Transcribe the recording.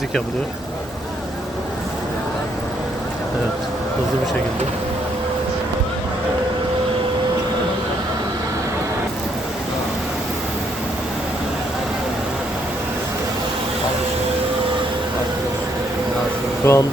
Yapılıyor. Evet, hızlı bir şekilde. Şu anda.